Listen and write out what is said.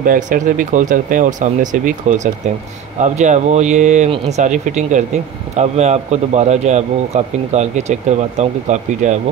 Back side से भी खोल सकते हैं और सामने से भी खोल सकते हैं। अब जो है वो ये सारी फिटिंग कर दी। अब मैं आपको दोबारा जो है वो कापी निकाल के चेक करवाता हूँ कि कापी जो है वो।